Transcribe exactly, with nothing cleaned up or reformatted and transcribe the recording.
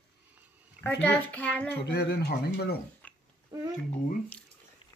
Og der er også kerner. Så det her, det er en honningmelon. Mm. Den gule.